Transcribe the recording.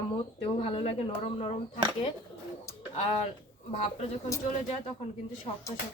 মরতেও ভালো লাগে, নরম নরম থাকে। আর ভাপটা যখন চলে যায় তখন কিন্তু শক্ত শক্ত।